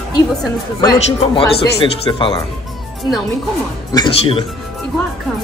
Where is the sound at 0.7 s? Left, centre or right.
Centre.